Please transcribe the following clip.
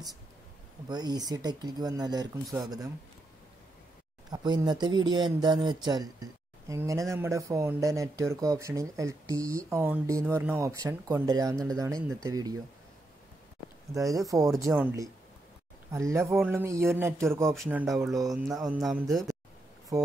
അപ്പോൾ ഈസി ടെക്കിലേക്ക് വന്ന എല്ലാവർക്കും സ്വാഗതം. അപ്പോൾ ഇന്നത്തെ വീഡിയോ എന്താണെന്ന് വെച്ചാൽ എങ്ങനെ നമ്മുടെ ഫോണിന്റെ നെറ്റ്വർക്ക് ഓപ്ഷനിൽ LTE only എന്ന് പറഞ്ഞ ഓപ്ഷൻ കൊണ്ടുവരാമെന്നുള്ളതാണ് ഇന്നത്തെ വീഡിയോ. അതായത് 4G only. എല്ലാ ഫോണിലും ഈ ഒരു നെറ്റ്വർക്ക് ഓപ്ഷൻ ഉണ്ടാവുള്ളൂ. ഒന്നാമത്.